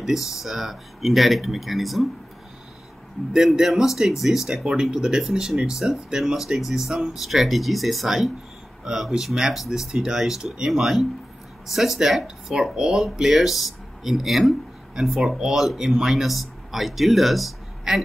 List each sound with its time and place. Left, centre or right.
0.0 s speech: centre
3.3 s speech: centre
4.9 s speech: centre
9.8 s speech: centre
13.3 s speech: centre